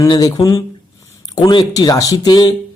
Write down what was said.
দেখুন, কোনো একটি রাশিতে